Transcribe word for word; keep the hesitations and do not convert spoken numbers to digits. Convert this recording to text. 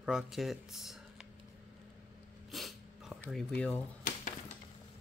Rockets, pottery wheel.